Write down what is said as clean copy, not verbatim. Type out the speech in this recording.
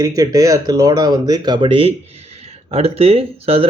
Cricket, அடுத்து லோடா வந்து கபடி, அடுத்து சதுர.